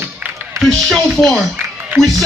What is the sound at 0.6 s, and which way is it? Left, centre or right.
Speech, centre.